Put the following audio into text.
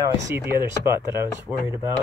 Now I see the other spot that I was worried about.